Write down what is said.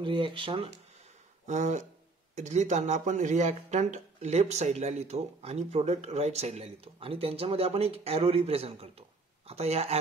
Reaction लिहिताना आपण reactant left साईडला लिहितो आणि प्रोडक्ट राईट साईडला लिहितो आणि त्यांच्यामध्ये आपण एक ॲरो रिप्रेझेंट करतो. आता या.